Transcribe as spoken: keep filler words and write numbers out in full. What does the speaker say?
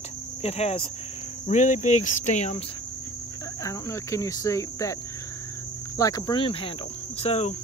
It has really big stems. I don't know, can you see that? Like a broom handle. So